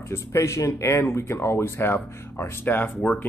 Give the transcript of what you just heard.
Participation, and we can always have our staff working.